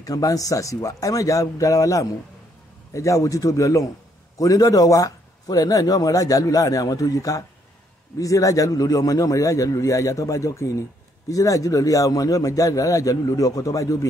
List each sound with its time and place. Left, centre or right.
0.0 s a man's voice: left